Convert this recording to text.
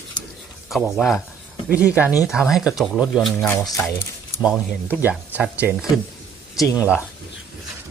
เขาบอกว่าวิธีการนี้ทำให้กระจกรถยนต์เงาใสมองเห็นทุกอย่างชัดเจนขึ้นจริงเหรอ?